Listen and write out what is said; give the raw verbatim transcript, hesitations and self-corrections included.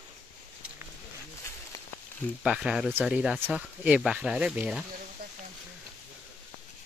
बाख्राहरू चरिरहेछ। ए बाख्रा अरे भेडा।